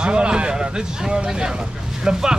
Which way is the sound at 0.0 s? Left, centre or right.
Right.